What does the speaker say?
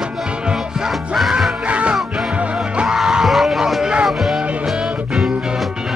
Sometime down, almost level.